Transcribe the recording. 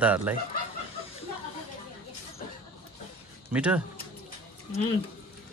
मिठो।